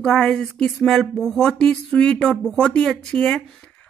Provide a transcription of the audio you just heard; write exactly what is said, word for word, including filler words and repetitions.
Guys, इसकी smell बहुत ही sweet और बहुत ही अच्छी है।